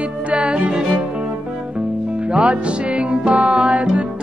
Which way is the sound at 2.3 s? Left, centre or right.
Right.